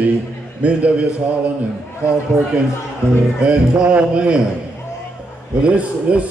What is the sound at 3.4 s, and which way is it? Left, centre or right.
A man's voice, centre.